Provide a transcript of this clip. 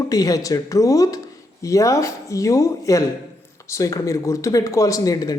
TH truth, FUL. So ఇక్కడ మీరు గుర్తుపెట్టుకోవాల్సింది ఏంటిదంటే